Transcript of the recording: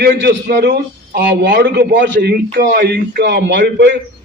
ఏం చేస్తున్నారు? ఆ వాడుక భాష ఇంకా ఇంకా మారిపోయి.